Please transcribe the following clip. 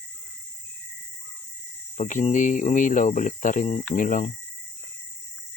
Pag hindi umilaw, baliktarin nyo lang.